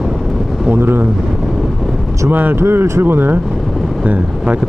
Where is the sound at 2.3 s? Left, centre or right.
Right.